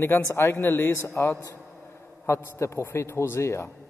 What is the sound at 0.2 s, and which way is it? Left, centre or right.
Speech, left.